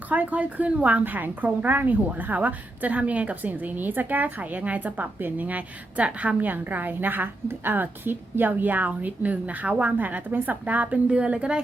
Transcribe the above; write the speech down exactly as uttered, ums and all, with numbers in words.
ค่อยๆ ขึ้นวางแผนโครงร่างในหัวนะคะว่าจะทำยังไงกับสิ่งสิ่งนี้จะแก้ไขยังไงจะปรับเปลี่ยนยังไง จะทำอย่างไรนะคะคิดยาวๆนิดนึงนะคะ วางแผนอาจจะเป็นสัปดาห์เป็นเดือนเลยก็ได้